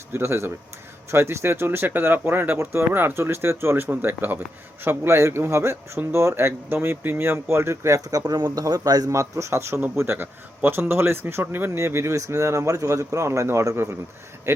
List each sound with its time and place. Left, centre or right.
0.1 s speech: right
8.5 s a man's voice: right